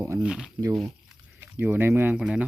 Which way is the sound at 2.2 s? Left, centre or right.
Centre.